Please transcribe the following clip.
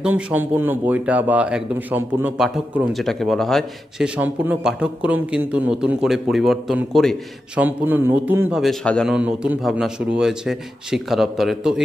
একদম সম্পূর্ণ বইটা বা একদম সম্পূর্ণ পাঠ্যক্রম যেটাকে বলা হয়, সেই সম্পূর্ণ পাঠ্যক্রম কিন্তু নতুন করে পরিবর্তন করে সম্পূর্ণ নতুনভাবে সাজানোর নতুন ভাবনা শুরু হয়েছে শিক্ষা দপ্তরের। তো।